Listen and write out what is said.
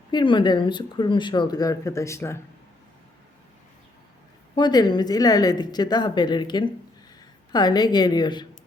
Bir modelimizi kurmuş olduk arkadaşlar. Modelimiz ilerledikçe daha belirgin hale geliyor.